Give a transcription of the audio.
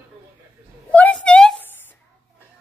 What is this?